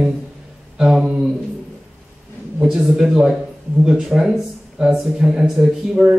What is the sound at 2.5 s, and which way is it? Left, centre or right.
Speech, centre.